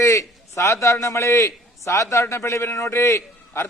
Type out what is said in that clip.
ಸಾಧಾರಣ ಮಳೆ, ಸಾಧಾರಣ ಬೆಳೆ ನೋಡ್ರಿ.